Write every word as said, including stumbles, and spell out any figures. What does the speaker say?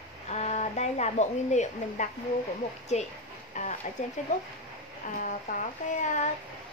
À, đây là bộ nguyên liệu mình đặt mua của một chị à, ở trên Facebook. À, có cái.